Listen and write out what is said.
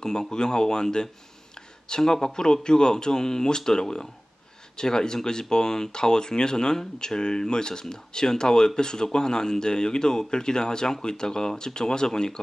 금방 구경하고 왔는데 생각 밖으로 view가 엄청 멋있더라고요. 제가 이전까지 본 타워 중에서는 제일 멋있었습니다. 시온타워 옆에 수족관 하나 있는데 여기도 별 기대하지 않고 있다가 직접 와서 보니까.